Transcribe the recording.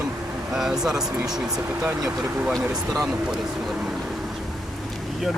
Зараз вирішується питання перебування ресторану поряд з філармонією? Я